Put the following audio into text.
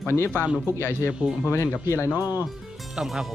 วันนี้ฟาร์มหนูพุกใหญ่ชัยภูมิอำเภอแม่เทนกับพี่อะไรเนาะ ต้อมครับผม.